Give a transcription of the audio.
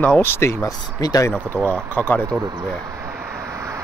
直していますみたいなことは書かれとるんで。